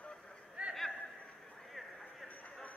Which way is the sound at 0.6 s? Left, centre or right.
Right.